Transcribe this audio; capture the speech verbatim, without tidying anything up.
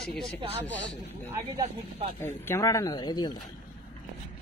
ক্যামেরাটা না এদিকে।